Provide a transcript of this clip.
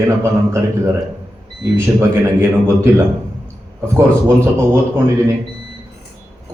ಏನಪ್ಪ ನಾನು ಕರಿತಿದ್ದಾರೆ, ಈ ವಿಷಯದ ಬಗ್ಗೆ ನನಗೇನು ಗೊತ್ತಿಲ್ಲ. ಅಫ್ಕೋರ್ಸ್ ಒಂದು ಸ್ವಲ್ಪ ಓದ್ಕೊಂಡಿದ್ದೀನಿ.